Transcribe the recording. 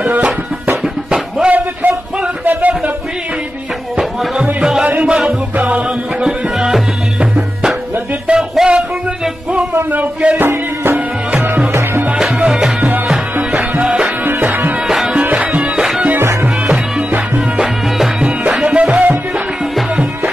ما دې خپل ته درته پرېږدي، نه دې تنخوا خورم نه دې کومه نوکري.